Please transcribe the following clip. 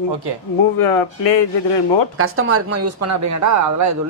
Okay. Move, play with remote. கஷ்டமா இருக்குமா use பண்ண அப்படின்னு கேட்டா அதெல்லாம் எதுவும்.